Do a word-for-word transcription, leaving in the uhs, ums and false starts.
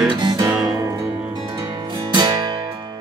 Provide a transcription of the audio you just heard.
Song.